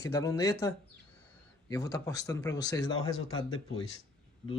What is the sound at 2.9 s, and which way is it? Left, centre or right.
Speech, left.